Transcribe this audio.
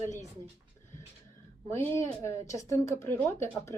Залізні. Ми частинка природи, а